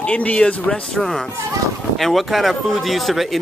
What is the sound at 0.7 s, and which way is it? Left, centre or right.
Speech, centre.